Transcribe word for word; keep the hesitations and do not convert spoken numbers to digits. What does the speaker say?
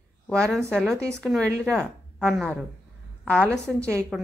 వారం సెలవు తీసుకుని వెళ్ళిరా అన్నారు. ఆలస్యం చేయకుండా.